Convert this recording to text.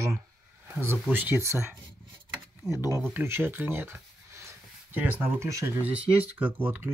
Запуститься. Я думал, выключатель нет. Интересно, а выключатель здесь есть? Как его отключить?